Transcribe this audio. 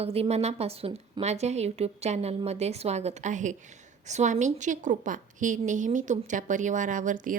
अगदी मनापासून माझ्या यूट्यूब चॅनलमध्ये स्वागत आहे. स्वामींची कृपा ही नेहमी तुमच्या परिवारावरती.